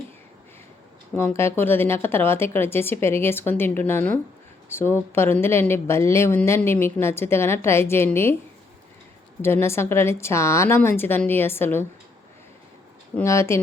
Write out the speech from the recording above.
వంకాయ కూర తిన్నాక తర్వాత ఇక్కడ వచ్చేసి పెరిగేసుకొని తింటున్నాను. సూపర్ ఉందిలేండి, భలే ఉందండి. మీకు నచ్చితే కనుక ట్రై చేయండి. జొన్న సంకటి అనేది చాలా మంచిదండి అసలు. ఇంకా.